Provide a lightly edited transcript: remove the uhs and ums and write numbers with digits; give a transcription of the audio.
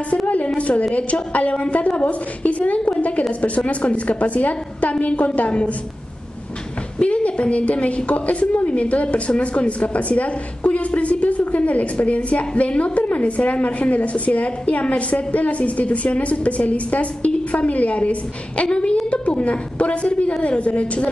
Hacer valer nuestro derecho a levantar la voz y se den cuenta que las personas con discapacidad también contamos. Vida Independiente México es un movimiento de personas con discapacidad cuyos principios surgen de la experiencia de no permanecer al margen de la sociedad y a merced de las instituciones especialistas y familiares. El movimiento pugna por hacer vida de los derechos de